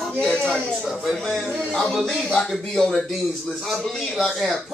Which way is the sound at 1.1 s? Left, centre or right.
Centre.